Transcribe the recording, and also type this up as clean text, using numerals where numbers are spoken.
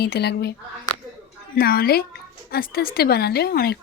নিতে লাগবে, নাহলে আস্তে আস্তে বানালে অনেক।